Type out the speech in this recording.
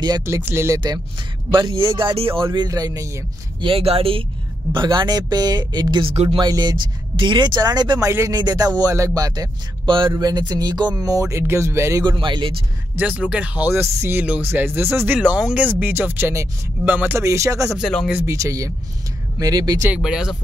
बढ़िया क्लिक्स ले लेते हैं। पर ये गाड़ी all wheel drive नहीं है। ये गाड़ी भगाने पे it gives good mileage, धीरे चलाने पे माइलेज नहीं देता, वो अलग बात है, पर when it's in eco mode it gives very good mileage. Just look at how the sea looks guys. This is the longest beach of Chennai, मतलब एशिया का सबसे लॉन्गेस्ट बीच है ये। मेरे पीछे एक बढ़िया सा।